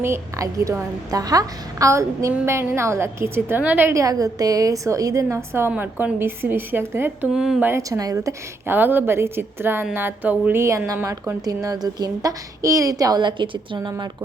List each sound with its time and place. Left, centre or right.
0.3 s a woman's voice: right
1.1 s a woman's voice: right
3.9 s a woman's voice: right
5.7 s a woman's voice: right
7.3 s speech: centre
7.8 s a woman's voice: right
8.6 s a woman's voice: right